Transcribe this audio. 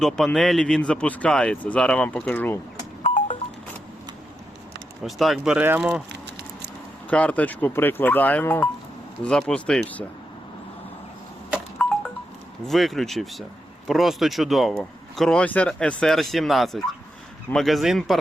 До панелі він запускається. Зараз вам покажу. Ось так беремо, карточку прикладаємо, запустився. Виключився. Просто чудово. Кросер SR17. Магазин.